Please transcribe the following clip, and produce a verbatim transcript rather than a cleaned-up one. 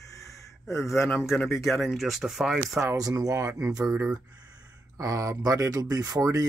Then I'm gonna be getting just a five thousand watt inverter, uh, but it'll be forty.